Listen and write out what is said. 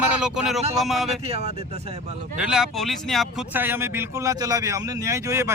અમારા લોકોને રોકવામાં આવે. નથી આવવા દેતા સાહેબ આ લોકો. એટલે આ પોલીસની આપખુદશાહી અમે બિલકુલ ના ચલાવીએ. અમને ન્યાય જોઈએ ભાઈ.